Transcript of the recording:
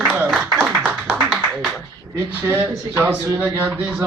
İlk şeye can suyuna geldiği zaman.